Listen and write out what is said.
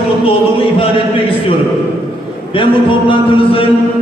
Mutlu olduğumu ifade etmek istiyorum. Ben bu toplantımızın